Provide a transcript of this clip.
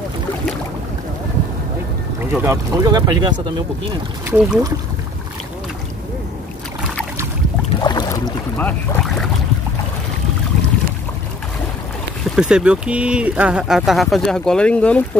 Vamos jogar pra desgraça também um pouquinho, né? Uhum. Bruto aqui embaixo. Você percebeu que a tarrafa de argola engana um pouco.